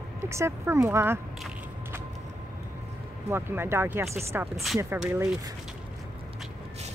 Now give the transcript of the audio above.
Except for moi. Walking my dog, he has to stop and sniff every leaf.